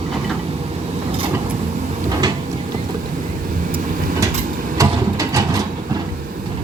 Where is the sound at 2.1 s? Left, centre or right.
Centre.